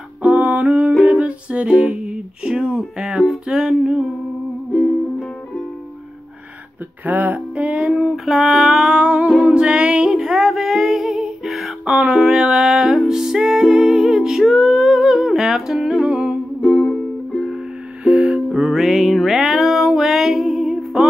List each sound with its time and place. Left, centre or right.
0.2 s music: right; by 4.0 s centre
7.1 s music: right
8.3 s mantra: centre
9.4 s music: centre
16.6 s music: centre
18.0 s music: right
18.6 s music: centre